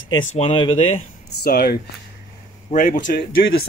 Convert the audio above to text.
S1 over there. So we're able to do the